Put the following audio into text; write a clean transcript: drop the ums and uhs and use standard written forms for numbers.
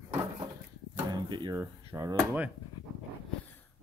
And get your shroud out of the way.